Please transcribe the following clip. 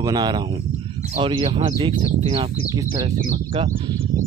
बना रहा हूँ। और यहाँ देख सकते हैं आप कि किस तरह से मक्का।